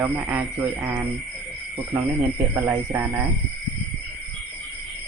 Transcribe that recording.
អាចជួយអាន ពួកក្នុងនេះមានពាក្យបាលីច្រើនដែរ។